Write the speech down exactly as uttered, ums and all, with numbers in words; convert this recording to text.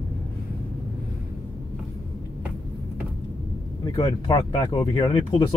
Let me go ahead and park back over here. Let me pull this